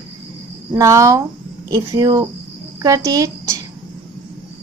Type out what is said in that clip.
Now if you cut it,